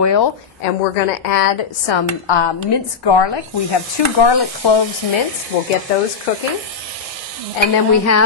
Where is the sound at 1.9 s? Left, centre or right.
Left.